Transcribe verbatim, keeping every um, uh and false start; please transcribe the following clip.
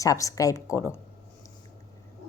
Subscribe করো।